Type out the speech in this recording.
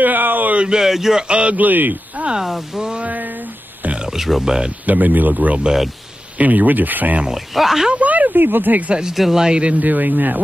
Howard, man, you're ugly. Oh, boy. Yeah, that was real bad. That made me look real bad. You know, you're with your family. Well, why do people take such delight in doing that?